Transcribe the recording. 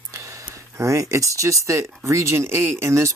Alright, it's just that region 8 in this